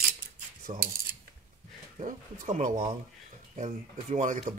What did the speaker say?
So yeah, it's coming along. And if you want to get the